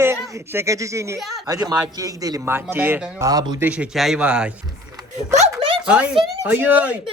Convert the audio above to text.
Şakacı seni. Hadi markete gidelim markete. Aa, burada şeker var. Bak Mentos. Hayır, hayır.